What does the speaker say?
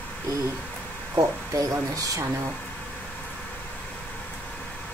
He got big on his channel.